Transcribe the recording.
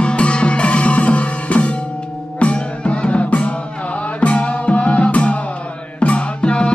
(no speech)